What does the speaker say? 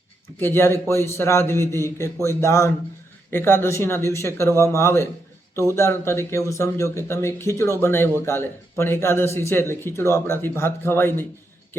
કે જ્યારે કોઈ શ્રાદ્ધ વિધિ કે કોઈ દાન એકાદશીના દિવસે કરવામાં આવે, તો ઉદાહરણ તરીકે એવું સમજો કે તમે ખીચડો બનાવ્યો કાલે, પણ એકાદશી છે એટલે ખીચડો આપણાથી ભાત ખવાય નહીં. કે